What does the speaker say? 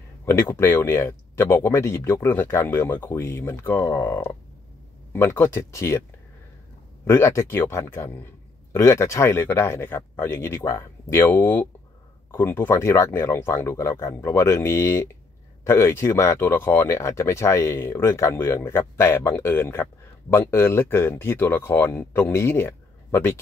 วันนี้คุณเปลวเนี่ยจะบอกว่าไม่ได้หยิบยกเรื่องทางการเมืองมาคุยมันก็เฉียดเฉียด หรืออาจจะเกี่ยวพันกัน หรืออาจจะใช่เลยก็ได้นะครับเอาอย่างนี้ดีกว่าเดี๋ยว คุณผู้ฟังที่รักเนี่ยลองฟังดูกันแล้วกันเพราะว่าเรื่องนี้ ถ้าเอ่ยชื่อมาตัวละครเนี่ยอาจจะไม่ใช่เรื่องการเมืองนะครับแต่บังเอิญครับบังเอิญเหลือเกินที่ตัวละครตรงนี้เนี่ยมันไป